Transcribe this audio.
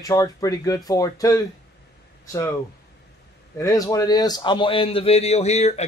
Charge pretty good for it too. So it is what it is. I'm gonna end the video here.